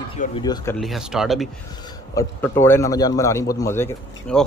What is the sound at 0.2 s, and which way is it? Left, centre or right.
Speech, centre.